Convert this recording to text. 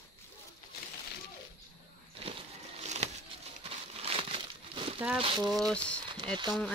Tapos, etong